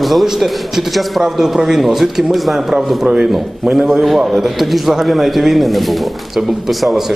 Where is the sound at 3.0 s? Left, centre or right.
Right; by 5.9 s centre.